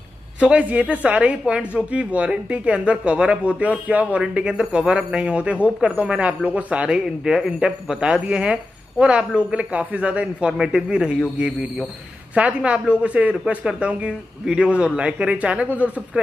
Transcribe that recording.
So guys ये थे सारे ही पॉइंट्स जो कि वारंटी के अंदर कवर अप होते हैं और क्या वारंटी के अंदर कवर अप नहीं होते। होप करता हूं मैंने आप लोगों को सारे इन डेप्थ बता दिए हैं और आप लोगों के लिए काफ़ी ज़्यादा इन्फॉर्मेटिव भी रही होगी ये वीडियो। साथ ही मैं आप लोगों से रिक्वेस्ट करता हूं कि वीडियो को जरूर लाइक करें, चैनल को जरूर सब्सक्राइब।